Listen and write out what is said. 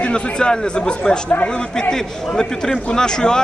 На соціальне забезпечення, могли би піти на підтримку нашої армії.